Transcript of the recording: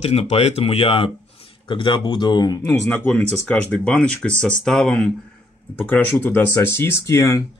Поэтому я, когда буду, знакомиться с каждой баночкой, с составом, покрошу туда сосиски.